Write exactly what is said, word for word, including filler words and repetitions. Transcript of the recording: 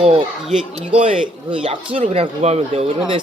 이게 이거에 그 약수를 그냥 구하면 돼요. 그런데.